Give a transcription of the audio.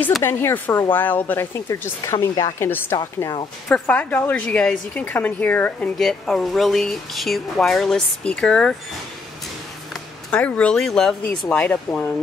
These have been here for a while, but I think they're just coming back into stock now. For $5, you guys, you can come in here and get a really cute wireless speaker. I really love these light up ones.